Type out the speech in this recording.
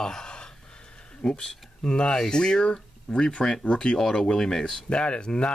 Oops. Nice. Clear reprint rookie auto Willie Mays. That is nice.